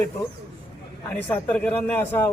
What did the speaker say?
येतो आणि सातारकरांना असा.